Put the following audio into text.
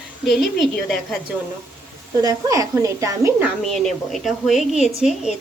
Daily video দেখার জন্য। তো দেখো এখন এটা আমি নামিয়ে নেব। এটা হয়ে গিয়েছে।